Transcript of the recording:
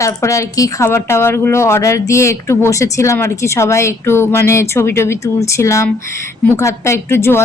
তারপরে আর কি খাবার টাবারগুলো অর্ডার দিয়ে একটু বসেছিলাম আর কি, সবাই একটু মানে ছবি টবি তুলছিলাম, মুখ হাত পা একটু।